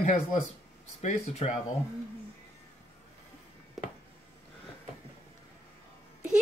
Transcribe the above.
Has less space to travel.